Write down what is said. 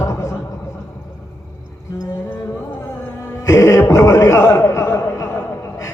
हे परवरदिगार.